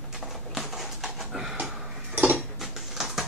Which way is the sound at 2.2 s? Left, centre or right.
Right.